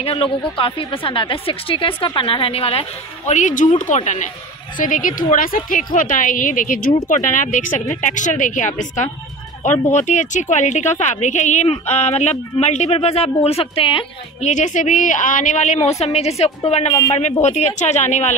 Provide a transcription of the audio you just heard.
और लोगों को काफ़ी पसंद आता है। 60 का इसका पन्ना रहने वाला है और ये जूट कॉटन है। सो देखिए थोड़ा सा थिक होता है ये, देखिए जूट कॉटन है, आप देख सकते हैं, टेक्सचर देखिए आप इसका, और बहुत ही अच्छी क्वालिटी का फैब्रिक है ये। मतलब मल्टीपर्पज़ आप बोल सकते हैं। ये जैसे भी आने वाले मौसम में, जैसे अक्टूबर नवंबर में बहुत ही अच्छा जाने वाला।